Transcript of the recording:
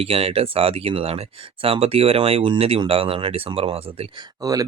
ായിട്ട് സാധിക്കുന്നതാണ്. സാമ്പത്തികപരമായ ഉന്നതി ഉണ്ടാകുന്നതാണ് ഡിസംബർ മാസത്തിൽ. അതുപോലെ.